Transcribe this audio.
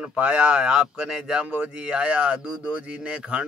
पाया, आप कने जाम्भोजी आया, दूदो जी ने खांडो।